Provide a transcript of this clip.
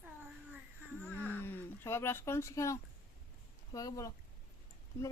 সবাই ব্রাশ করুন শিখে নাও, সবাইকে বলো।